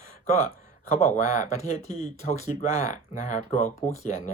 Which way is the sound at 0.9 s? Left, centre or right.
Left.